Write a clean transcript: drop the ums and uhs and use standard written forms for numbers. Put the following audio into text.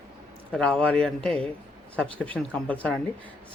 రావాలి అంటే subscription compulsory అండి.